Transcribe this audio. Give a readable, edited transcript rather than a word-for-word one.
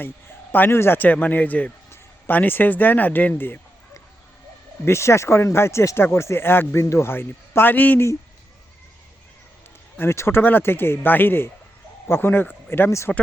পানিও যাচ্ছে, মানে ওই যে পানি সেচ দেয় না ড্রেন দিয়ে। বিশ্বাস করেন ভাই, চেষ্টা করছি, এক বিন্দু হয়নি, পারিনি। আমি ছোটোবেলা থেকেই বাহিরে কখনো, এটা আমি ছোটো।